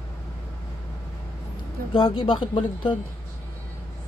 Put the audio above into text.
Gagi, bakit baligtad?